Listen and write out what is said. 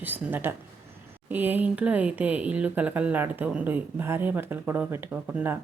సూచిస్తుందట. ఏ ఇంట్లో అయితే ఇల్లు కలకలలాడుతూ ఉండి భార్యాభర్తలు గొడవ పెట్టుకోకుండా.